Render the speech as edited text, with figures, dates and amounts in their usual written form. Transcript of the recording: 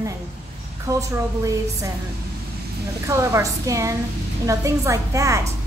And cultural beliefs and, you know, the color of our skin, you know, things like that.